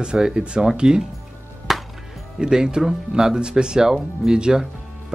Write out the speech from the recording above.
Essa edição aqui. E dentro, nada de especial, mídia.